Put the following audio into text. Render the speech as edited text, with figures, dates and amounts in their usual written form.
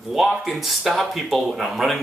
Walk and stop people when I'm running.